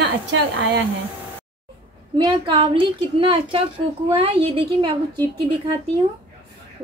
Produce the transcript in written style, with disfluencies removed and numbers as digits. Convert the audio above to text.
अच्छा आया है। मेरा काबुली कितना अच्छा कुक हुआ है, ये देखिए मैं आपको चीप के दिखाती हूँ।